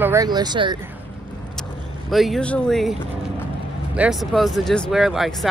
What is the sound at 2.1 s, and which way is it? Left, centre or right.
Speech, centre.